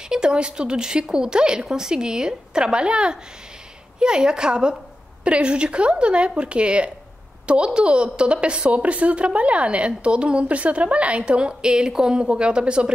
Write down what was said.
Então isso tudo dificulta ele conseguir trabalhar. E aí acaba prejudicando, né? Porque toda pessoa precisa trabalhar, né? Todo mundo precisa trabalhar. Então ele, como qualquer outra pessoa,